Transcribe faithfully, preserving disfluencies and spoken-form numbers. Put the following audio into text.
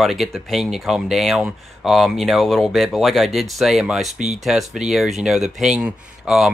To get the ping to come down, um, you know, a little bit. But like I did say in my speed test videos, you know, the ping um,